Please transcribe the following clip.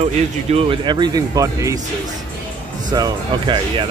Is you do it with everything but aces. So, okay, yeah.